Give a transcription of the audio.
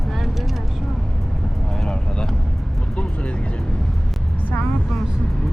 Nerede? Şu an? Hayır, arkada. Mutlu musun Ezgi'ciğim? Sen mutlu musun?